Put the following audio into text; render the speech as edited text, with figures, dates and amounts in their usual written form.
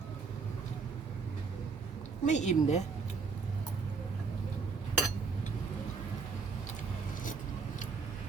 ไม่อิ่มเด้